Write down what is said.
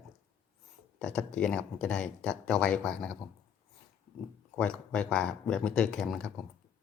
จะชัดเจนนะครับผมจะไวกว่านะครับผม ไวกว่าแบบมิเตอร์ cam นะครับผม